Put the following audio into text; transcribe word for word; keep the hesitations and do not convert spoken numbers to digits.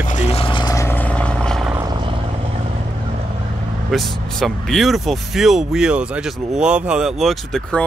With some beautiful fuel wheels. I just love how that looks with the chrome.